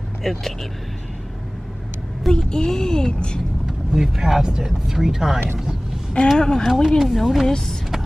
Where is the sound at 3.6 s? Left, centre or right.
Centre.